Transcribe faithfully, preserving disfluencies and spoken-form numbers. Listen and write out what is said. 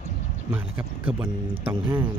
มาแล้วครับขบวนตองห้า